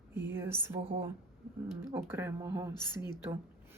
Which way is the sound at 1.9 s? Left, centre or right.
Centre.